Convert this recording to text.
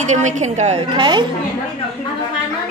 Then we can go, okay?